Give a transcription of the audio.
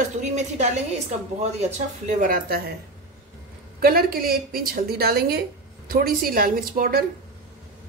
कस्तूरी मेथी डालेंगे, इसका बहुत ही अच्छा फ्लेवर आता है। कलर के लिए एक पिंच हल्दी डालेंगे, थोड़ी सी लाल मिर्च पाउडर।